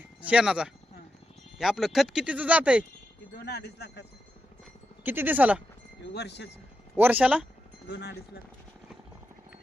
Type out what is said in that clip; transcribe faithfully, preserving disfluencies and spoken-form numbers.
शेणाचा. हे आपलं खत कितीचं जात आहे? ते दोन अडीच लाखाचं. किती दिवसाला? वर्षाचं. वर्षाला? दोन अडीच लाख.